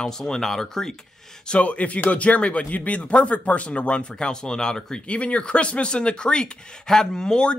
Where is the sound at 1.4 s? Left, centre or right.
Left.